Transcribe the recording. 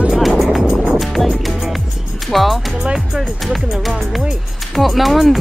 Well, the lifeguard is looking the wrong way. Well, no one.